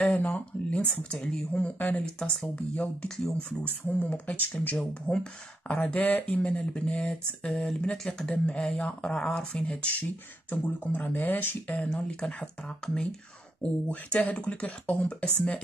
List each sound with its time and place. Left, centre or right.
0.2 s speech: left
1.1 s speech: centre
1.6 s speech: left
5.0 s speech: centre
10.5 s speech: left
11.9 s speech: centre